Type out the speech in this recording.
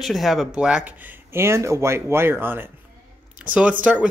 Should have a black and a white wire on it. So let's start with